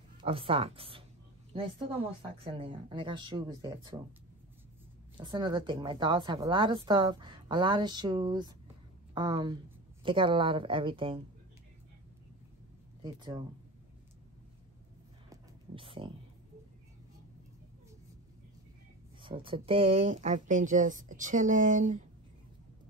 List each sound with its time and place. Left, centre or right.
0.2 s a woman's voice: centre
2.3 s a woman's voice: centre
5.1 s a woman's voice: centre
13.0 s a woman's voice: centre
15.2 s a sound: centre
19.2 s speech: centre